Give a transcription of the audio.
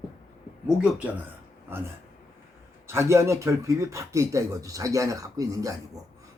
목이 없잖아요. 안에. 자기 안에 결핍이 밖에 있다 이거죠. 자기 안에 갖고 있는 게 아니고.